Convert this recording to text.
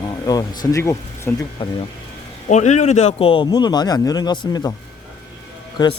선지국판이에요. 오늘 일요일이 돼갖고 문을 많이 안 여는 것 같습니다. 그래서.